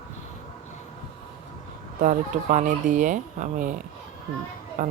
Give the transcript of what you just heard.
তার একটু পানি দিয়ে আমি।